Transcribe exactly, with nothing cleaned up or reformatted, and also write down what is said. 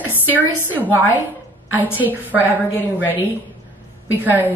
Seriously, why I take forever getting ready? Because